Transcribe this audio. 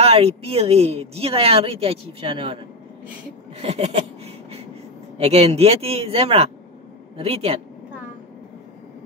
Ari, pidhi, gjitha janë rritja qifsha nënën. E ke ndjeti zemra? Rritjen? Po.